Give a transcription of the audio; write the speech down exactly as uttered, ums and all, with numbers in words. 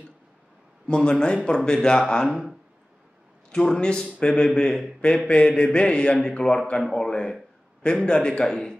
Mengenai perbedaan jurnis P B B, P P D B yang dikeluarkan oleh Pemda D K I.